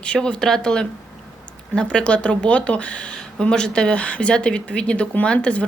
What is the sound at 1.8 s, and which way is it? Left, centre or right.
Speech, left.